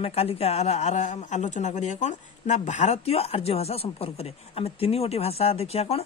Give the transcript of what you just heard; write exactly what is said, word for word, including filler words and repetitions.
ଆମେ କାଲିକା ଆଲୋଚନା କରିବା କ'ଣ ନା ଭାରତୀୟ ଆର୍ଯ୍ୟ ଭାଷା ସମ୍ପର୍କରେ। ଆମେ ତିନି ଗୋଟି ଭାଷା ଦେଖିବା କ'ଣ।